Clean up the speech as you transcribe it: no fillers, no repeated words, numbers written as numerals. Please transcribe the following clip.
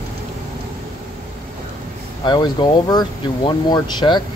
I always go over, do one more check.